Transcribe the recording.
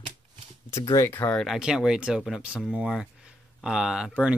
It's a great card. I can't wait to open up some more. Burning.